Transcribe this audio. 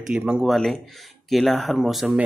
मंगवा लें। केला हर मौसम में।